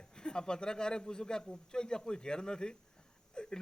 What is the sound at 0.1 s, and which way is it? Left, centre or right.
A man's voice, centre.